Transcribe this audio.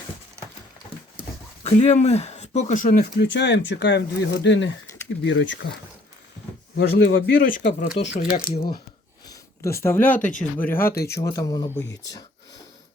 Клеми поки що не включаємо, чекаємо 2 години і бірочка. Важлива бірочка про те, що як його доставляти чи зберігати і чого там воно боїться.